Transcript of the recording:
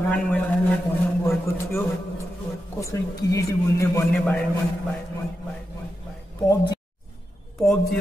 महान महिलाले भन्नुभएको थियो कसरी क्रिएटिभ हुने भन्ने बारेमा। पब्जी।